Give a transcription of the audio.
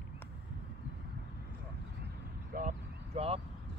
Drop, drop.